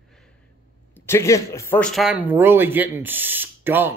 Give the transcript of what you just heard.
To get first time really getting skunked.